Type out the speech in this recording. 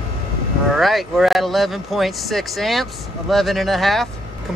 All right, we're at 11.6 amps, 11 and a half.